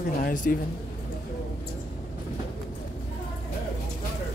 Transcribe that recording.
Organized even.